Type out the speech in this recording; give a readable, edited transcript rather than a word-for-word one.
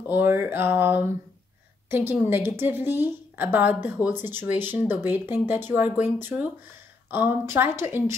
Or thinking negatively about the whole situation, the weight thing that you are going through. Try to enjoy.